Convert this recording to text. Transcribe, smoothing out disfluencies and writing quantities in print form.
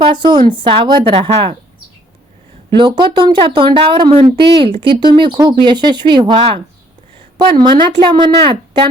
पासून सावध राहा. लोक तुमच्या तोंडावर म्हणतील की तुम्ही खूप यशस्वी व्हा, पण मनातल्या मनात.